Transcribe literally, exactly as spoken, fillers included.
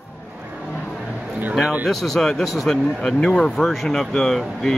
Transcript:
Now this is a this is the, a newer version of the the.